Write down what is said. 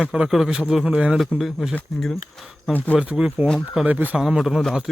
കടക്കിടക്ക് ശബ്ദം കൊണ്ട് വേനെടുക്കുന്നുണ്ട്. പക്ഷേ എങ്കിലും നമുക്ക് വരത്തു കൂടി പോകണം. കടയിൽ പോയി സാധനം പറ്റണം. രാത്രി.